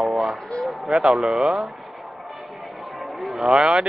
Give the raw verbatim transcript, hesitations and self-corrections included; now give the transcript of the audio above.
Vé tàu lửa. Rồi.